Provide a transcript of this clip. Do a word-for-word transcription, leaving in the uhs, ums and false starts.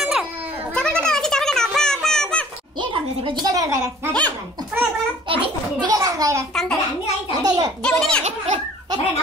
జిగేల్ రాయరా.